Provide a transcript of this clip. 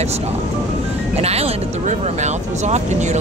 Livestock. An island at the river mouth was often utilized.